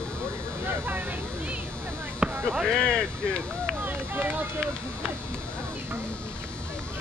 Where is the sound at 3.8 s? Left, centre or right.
Right.